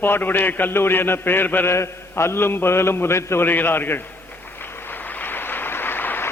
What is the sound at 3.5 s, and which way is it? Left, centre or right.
Speech, left.